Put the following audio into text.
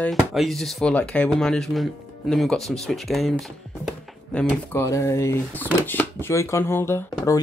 I use this for like cable management. And then we've got some Switch games. Then we've got a Switch Joy-Con holder. I don't really